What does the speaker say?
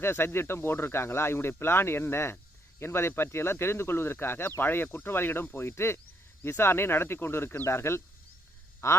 சதித்திட்டம் போட்டிருக்காங்களா, இவங்களுடைய பிளான் என்ன என்பதை பற்றியெல்லாம் தெரிந்து கொள்வதற்காக பழைய குற்றவாளிகளிடம் போயிட்டு விசாரணை நடத்தி கொண்டிருக்கின்றார்கள்.